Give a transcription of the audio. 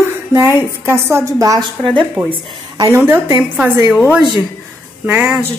né? E ficar só de baixo pra depois. Aí não deu tempo de fazer hoje, né?